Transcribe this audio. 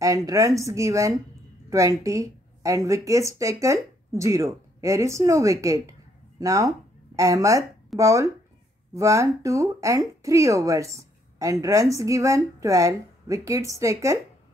And runs given 20 and wickets taken 0. Here is no wicket. Now Ahmed bowl 1, 2 and 3 overs and runs given 12, wickets taken.